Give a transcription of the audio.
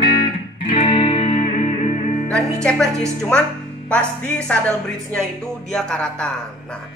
Dan ini ceper cis, cuman pas di saddle bridge-nya itu dia karatan. Nah,